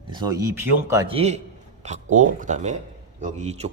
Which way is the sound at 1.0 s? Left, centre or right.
Right.